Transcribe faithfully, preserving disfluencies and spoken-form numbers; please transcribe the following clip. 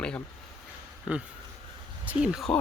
เลยครับ อืม ซีนคอ